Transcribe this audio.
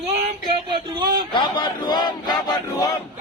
காப்பாற்றுவோம், காப்பாற்றுவோம், காப்பாற்றுவோம்.